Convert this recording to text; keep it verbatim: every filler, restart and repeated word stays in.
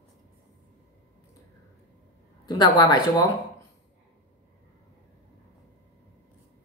Chúng ta qua bài số bốn.